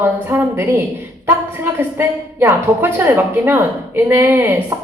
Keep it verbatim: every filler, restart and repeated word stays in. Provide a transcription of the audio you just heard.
사람들이 딱 생각했을 때, 야, 더 컬처에 맡기면 얘네 싹.